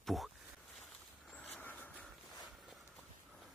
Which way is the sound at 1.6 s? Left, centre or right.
Left.